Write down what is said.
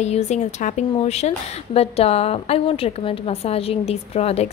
Using a tapping motion, but I won't recommend massaging these products.